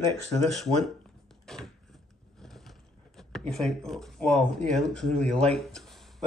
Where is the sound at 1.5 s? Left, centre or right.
Centre.